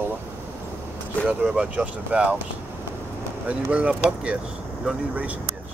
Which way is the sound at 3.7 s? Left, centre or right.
Centre.